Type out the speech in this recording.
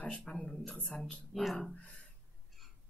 Spannend und interessant war. Ja.